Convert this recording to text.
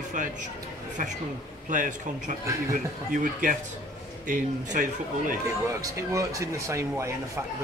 Fledged professional players contract that you would get in, say, the Football League? It works in the same way, in the fact